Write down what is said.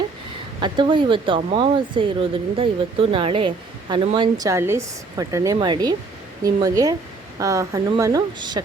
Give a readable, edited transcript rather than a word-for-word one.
ಅಥವಾ ಇವತ್ತು ಅಮಾವಾಸ್ಯೆ ಇರೋದರಿಂದ ಇವತ್ತು ನಾಳೆ ಹನುಮಾನ್ ಚಾಲೀಸ್ ಪಠನೆ ಮಾಡಿ. ನಿಮಗೆ ಹನುಮನು.